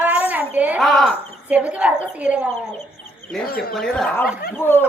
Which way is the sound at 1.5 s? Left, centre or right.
Right.